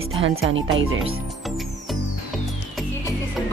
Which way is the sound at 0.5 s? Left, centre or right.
Right.